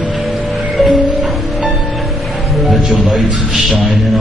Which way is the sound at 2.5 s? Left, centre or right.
Centre.